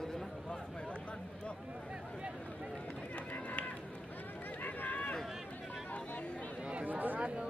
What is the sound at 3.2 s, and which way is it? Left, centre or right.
Run, left.